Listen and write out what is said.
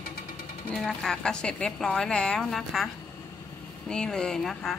นี่นะคะก็เสร็จเรียบร้อยแล้วนะคะ นี่เลยนะคะ